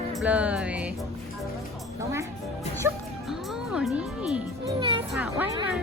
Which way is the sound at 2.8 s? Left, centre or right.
Centre.